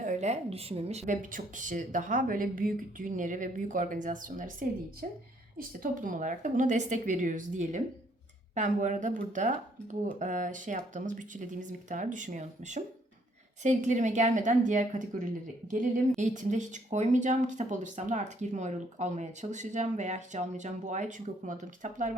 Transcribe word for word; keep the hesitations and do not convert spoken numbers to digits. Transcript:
Öyle düşünmemiş ve birçok kişi daha böyle büyük düğünleri ve büyük organizasyonları sevdiği için işte toplum olarak da buna destek veriyoruz diyelim. Ben bu arada burada bu e, şey yaptığımız, bütçelediğimiz miktarı düşmeyi unutmuşum. Sevdiklerime gelmeden diğer kategorilere gelelim. Eğitimde hiç koymayacağım. Kitap alırsam da artık yirmi euroluk almaya çalışacağım veya hiç almayacağım bu ay çünkü okumadığım kitaplar var.